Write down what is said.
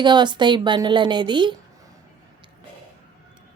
వస్తాయి ఈ బన్నులు అనేది.